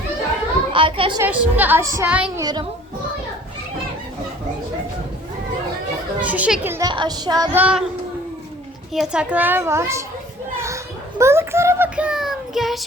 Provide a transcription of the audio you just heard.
Arkadaşlar, şimdi aşağı iniyorum. Şu şekilde aşağıda yataklar var. Balıklara bakın. Gerçek.